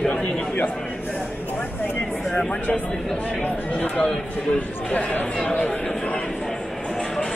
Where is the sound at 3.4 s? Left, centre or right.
Left.